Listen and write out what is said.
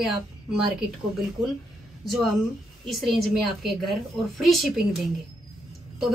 आप मार्केट को बिल्कुल, जो हम इस रेंज में आपके घर और फ्री शिपिंग देंगे। तो।